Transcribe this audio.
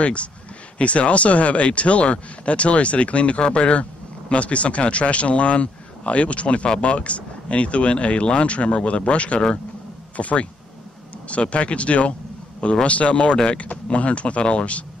Rigs. He said, I also have a tiller. That tiller, he said he cleaned the carburetor. Must be some kind of trash in the line. It was 25 bucks, and he threw in a line trimmer with a brush cutter for free. So package deal with a rusted out mower deck, $125.